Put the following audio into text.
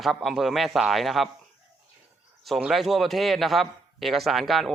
ครับอำเภอแม่สายนะครับ ส่งได้ทั่วประเทศนะครับ เอกสารการโอน